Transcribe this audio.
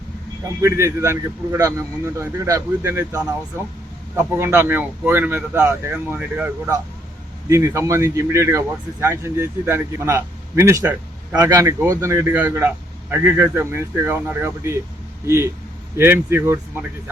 Complete చేసే దానికి ఎప్పుడు కూడా మేము ముందుంటాం. ఎందుకంటే అభివృద్ధి అనేది చాలా అవసరం. తప్పకుండా మేము కోరిన మీదట జగన్మోహన్ రెడ్డి గారు కూడా దీనికి సంబంధించి ఇమీడియట్గా వర్క్స్ శాంక్షన్ చేసి దానికి మన మినిస్టర్ కాకాని గోవర్ధన్ రెడ్డి గారు కూడా అగ్రికల్చర్ మినిస్టర్గా ఉన్నారు కాబట్టి ఈ ఏఎంసీ రోడ్స్ మనకి.